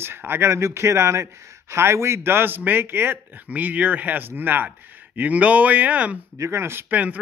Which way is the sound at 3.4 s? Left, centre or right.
Right.